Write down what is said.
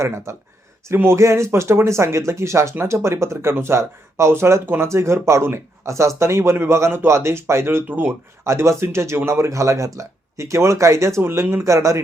करण्यात आलं. श्री मोघे यांनी स्पष्टपणे सांगितलं की शासनाच्या परिपत्रकानुसार पावसाळ्यात कोणाचेही घर पाडू नये असं असतानाही वन विभागानं तो आदेश पायदळी तुडवून आदिवासींच्या जीवनावर घाला घातला. ही केवळ कायद्याचं उल्लंघन करणारी.